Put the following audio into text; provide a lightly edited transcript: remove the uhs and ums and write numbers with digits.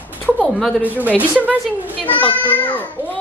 초보 엄마들은 좀 애기 신발 신기는 것도.